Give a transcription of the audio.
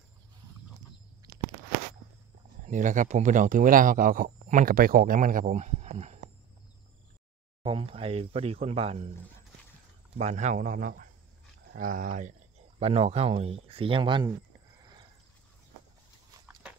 นี่แหละครับผมพี่น้อง ถึงเวลาเฮาก็เอามันก็ไปคอกอย่างมันครับผม ผมไอ้พอดีคนบ้านเฮาเนาะครับเนาะ บ้านนอกเฮานี่สิยังบ่ทัน